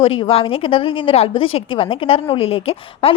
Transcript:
ഒരു യുവാവിനെ കിണറിൽ നിന്നൊരു അത്ഭുത ശക്തി വന്ന് കിണറിനുള്ളിലേക്ക്.